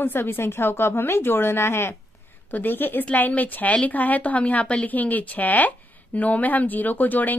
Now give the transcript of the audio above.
उन सभी संख्याओं को अब हमें जोड़ना है। तो देखिए इस लाइन में 6 लिखा है तो हम यहाँ पर लिखेंगे 6, 9 में हम 0 को जोड़ेंगे।